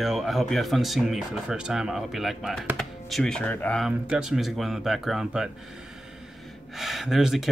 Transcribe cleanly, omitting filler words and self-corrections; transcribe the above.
I hope you had fun seeing me for the first time. I hope you like my Chewie shirt. Got some music going in the background, but there's the